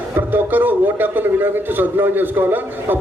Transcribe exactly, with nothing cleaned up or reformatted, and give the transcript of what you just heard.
ప్రతి ఒక్కరూ ఓటు హక్కును వినియోగించి సద్వినియోగం చేసుకోవాలా.